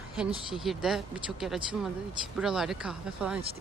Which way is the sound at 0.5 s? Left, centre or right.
Centre.